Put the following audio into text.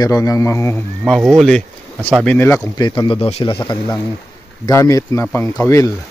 Meron ngang mahuli. Ang sabi nila, kumpleto na daw sila sa kanilang gamit na pangkawil.